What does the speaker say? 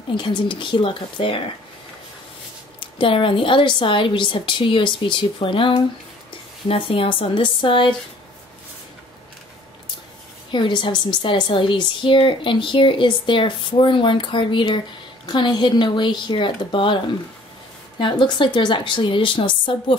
And Kensington Keylock up there. Down around the other side, we just have two USB 2.0. Nothing else on this side. Here we just have some status LEDs here, and here is their 4-in-1 card reader kind of hidden away here at the bottom. Now it looks like there's actually an additional subwoofer.